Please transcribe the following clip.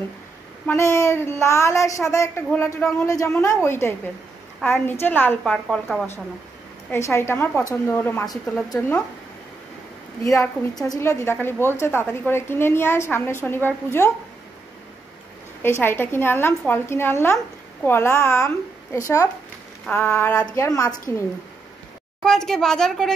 মানে লাল আর সাদা একটা ঘোলাটে রং হলে যেমন হয় ওই টাইপের, আর নিচে লাল পাড় কলকা বসানো। এই শাড়িটা আমার পছন্দ হলো মাসি তোলার জন্য। দিদার খুব ইচ্ছা ছিল, দিদা খালি বলছে তাড়াতাড়ি করে কিনে নিয়ে আয়, সামনে শনিবার পুজো। এই শাড়িটা কিনে আনলাম, ফল কিনে আনলাম, কলা, আম এসব। আর আজকে আর মাছ কিনিনি। আজকে বাজার করে।